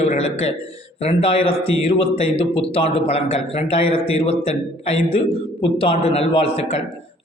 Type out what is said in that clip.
அவர்களுக்கு 2025 புத்தாண்டு பலன்கள். 2025 புத்தாண்டு நல்வாழ்த்துக்கள்.